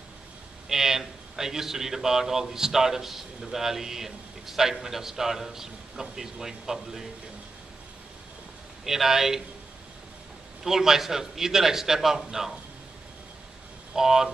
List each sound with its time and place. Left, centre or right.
0.7 s speech: centre
8.8 s speech: centre
10.6 s speech: centre
13.9 s speech: centre